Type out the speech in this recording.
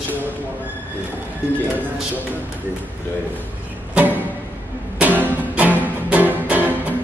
Watu wana international. Ndio hiyo.